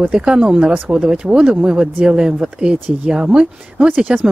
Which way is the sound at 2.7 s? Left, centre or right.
Right.